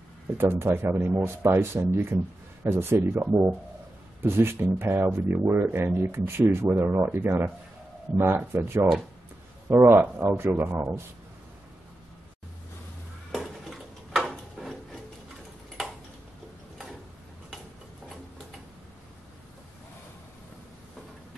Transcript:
It doesn't take up any more space, and you can, as I said, you've got more positioning power with your work, and you can choose whether or not you're going to mark the job. All right, I'll drill the holes.